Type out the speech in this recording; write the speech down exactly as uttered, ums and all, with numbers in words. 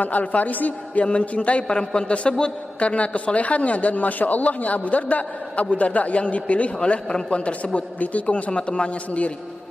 Al-Farisi yang mencintai perempuan tersebut karena kesolehannya dan Masya Allahnya Abu Darda. Abu Darda yang dipilih oleh perempuan tersebut, ditikung sama temannya sendiri.